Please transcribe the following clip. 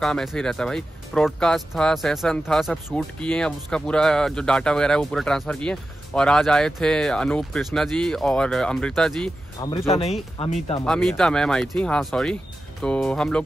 काम ऐसे ही रहता है भाई। ब्रॉडकास्ट था, सेशन था, सब शूट किए, अब उसका पूरा जो डाटा वगैरह है वो पूरा ट्रांसफ़र किए। और आज आए थे अनूप कृष्णा जी और अमृता जी। अमृता नहीं, अमिता मैम आई थी, हाँ सॉरी। तो हम लोग।